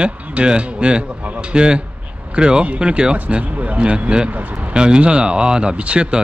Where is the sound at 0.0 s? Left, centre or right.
Right.